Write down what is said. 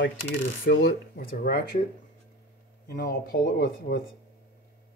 I like to either fill it with a ratchet, you know, I'll pull it with